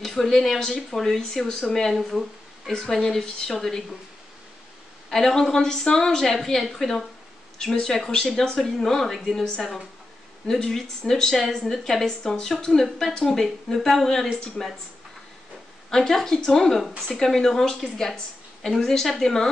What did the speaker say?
Il faut de l'énergie pour le hisser au sommet à nouveau et soigner les fissures de l'ego. Alors en grandissant, j'ai appris à être prudent. Je me suis accrochée bien solidement avec des nœuds savants. Nœuds d'huîtres, nœuds de chaise, nœuds de cabestan. Surtout ne pas tomber, ne pas ouvrir les stigmates. Un cœur qui tombe, c'est comme une orange qui se gâte. Elle nous échappe des mains.